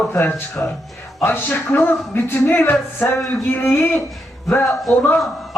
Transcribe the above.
Ortaya çıkar. Aşıklık bütünüyle sevgiliyi ve ona.